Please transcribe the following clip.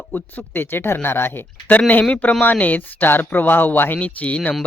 उत्सुकतेचे ठरणार आहे. तर नेहमीप्रमाणेच स्टार प्रवाह वाहिनीची नंबर.